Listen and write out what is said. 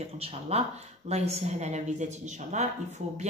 ان شاء الله، الله يسهل على وليداتي ان شاء الله. Il faut bien.